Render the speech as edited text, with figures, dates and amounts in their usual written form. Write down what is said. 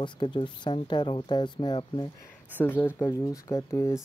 उसके जो सेंटर होता है उसमें अपने सीजर का यूज़ करते हुए।